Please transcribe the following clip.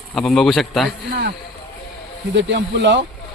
आपण बघू शकता. तिथं टेम्पो लाव.